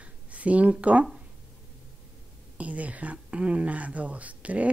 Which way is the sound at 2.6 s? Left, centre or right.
Right.